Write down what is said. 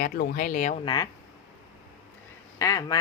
อดลงให้แล้วนะ มา